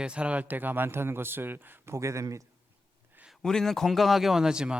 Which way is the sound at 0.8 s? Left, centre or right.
Right.